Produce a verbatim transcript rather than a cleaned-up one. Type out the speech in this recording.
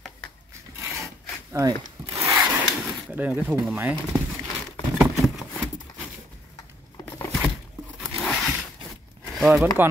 Đây. Đây là cái thùng của máy. Rồi vẫn còn.